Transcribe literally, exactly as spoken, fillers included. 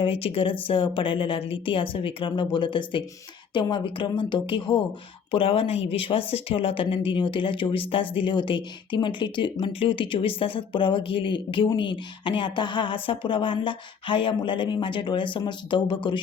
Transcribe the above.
पुराव्याची गरज पडायला लागली ती, असं विक्रमला बोलत असते. तेव्हा विक्रम म्हणतो की हो, पुरावा नाही, विश्वासच ठेवला होता नंदिनी, तिला चोवीस तास दिले होते. ती म्हटली ती म्हटली होती चोवीस तासात पुरावा गेली घेऊन येईन आणि आता हा असा पुरावा आणला, हा या मुलाला मी माझ्या डोळ्यासमोरसुद्धा उभं करू.